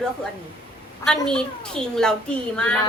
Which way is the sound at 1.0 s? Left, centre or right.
Centre.